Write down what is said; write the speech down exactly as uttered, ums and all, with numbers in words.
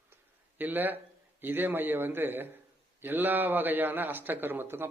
இல்லை இதே மையை வந்து எல்லா வகையான அஷ்டகர்மத்துக்கும்.